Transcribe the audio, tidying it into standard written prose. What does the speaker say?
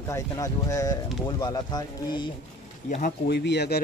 का इतना जो है बोलबाला था कि यहाँ कोई भी अगर।